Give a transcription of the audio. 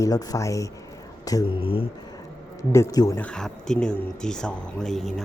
รถไฟ ถึง ดึกอยู่นะครับที่1ที่2อะไรอย่างงี้นะ